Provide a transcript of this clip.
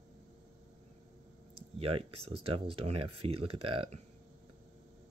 Yikes, those devils don't have feet. Look at that.